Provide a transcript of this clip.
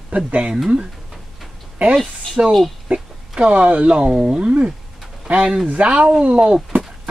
Eszopiclone, and zaleplon.